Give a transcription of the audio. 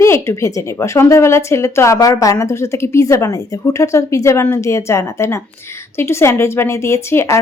দিয়ে একটু ভেজে নেব। সন্ধ্যাবেলা ছেলে তো আবার বায়না ধরছে তাকে পিৎজা বানিয়ে দিতে, হুটহাট তো পিৎজা বানিয়ে দিয়ে যায় না, তাই না? তো একটু স্যান্ডউইচ বানিয়ে দিয়েছি। আর